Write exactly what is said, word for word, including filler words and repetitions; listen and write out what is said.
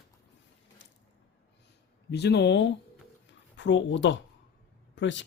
미즈노 프로 오더 프레시.